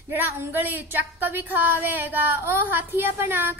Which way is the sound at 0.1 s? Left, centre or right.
Right.